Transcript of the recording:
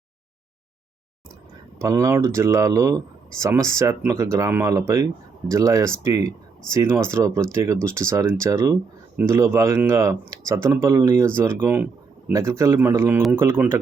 పల్నాడు జిల్లాలో సమస్యాత్మక గ్రామాలపై జిల్లా ఎస్పీ శ్రీనివాసరావు ప్రత్యేక దృష్టి సారించారు. ఇందులో భాగంగా సత్తెనపల్లి నియోజకవర్గం నకరికల్లు మండలం కుంకలకుంట.